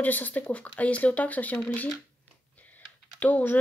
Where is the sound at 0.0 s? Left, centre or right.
Left.